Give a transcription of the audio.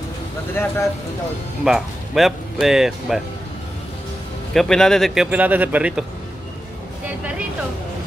Lo tenés atrás. Va, voy a va. ¿Qué opinas de ese perrito? ¿Del perrito?